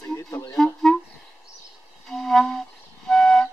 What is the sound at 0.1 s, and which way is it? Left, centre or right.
Music, left.